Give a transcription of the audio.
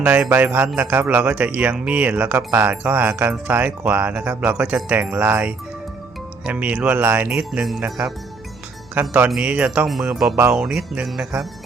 ในใบพัดนะครับ เราก็จะเอียงมีดแล้วก็ปาดเข้าหากันซ้ายขวานะครับ เราก็จะแต่งลาย ให้มีลวดลายนิดนึงนะครับ ขั้นตอนนี้จะต้องมือเบาๆนิดนึงนะครับ